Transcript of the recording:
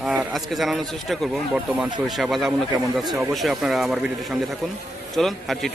আর আজকে জানানোর চেষ্টা করব বর্তমান সরিষা বাজার মূল্য কেমন যাচ্ছে। অবশ্যই আপনারা আমার ভিডিওটির সঙ্গে থাকুন। চলুন হাটটি।